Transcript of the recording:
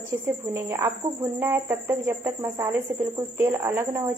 अच्छे से भूनेंगे। आपको भूनना है तब तक जब तक मसाले से बिल्कुल तेल अलग ना हो।